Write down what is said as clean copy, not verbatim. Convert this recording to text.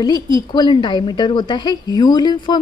Equal in diameter होता है, uniform.